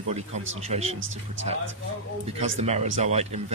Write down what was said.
Antibody concentrations to protect. Because the merozoite